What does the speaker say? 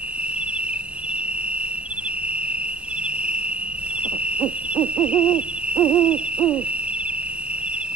(no speech)